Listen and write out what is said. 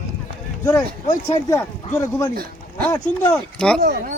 জোরে ওই সাইড দিয়া জোরে ঘুমানি। হ্যাঁ, সুন্দর।